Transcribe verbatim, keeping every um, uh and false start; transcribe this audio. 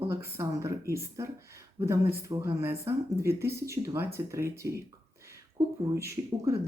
Олександр Істер, видавництво Генеза, дві тисячі двадцять третій рік. Купуючи у кредит.